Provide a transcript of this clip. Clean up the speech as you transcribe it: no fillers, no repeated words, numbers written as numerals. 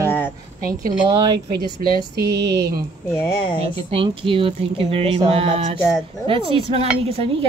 Thank you, Lord, for this blessing. Yes. Thank you, thank you, thank you very so much, God. Let's eat, mga amigas, amigas.